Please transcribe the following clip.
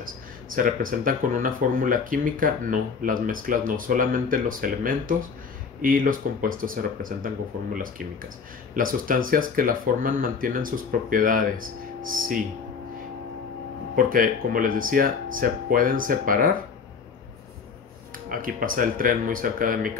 ¿Se representan con una fórmula química? No, las mezclas no, solamente los elementos y los compuestos se representan con fórmulas químicas. ¿Las sustancias que la forman mantienen sus propiedades? Sí, porque como les decía, se pueden separar. Aquí pasa el tren muy cerca de mi